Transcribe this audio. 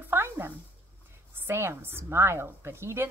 Find them. Sam smiled, but he didn't.